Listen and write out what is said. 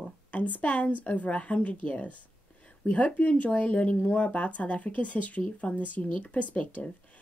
And spans over 100 years. We hope you enjoy learning more about South Africa's history from this unique perspective.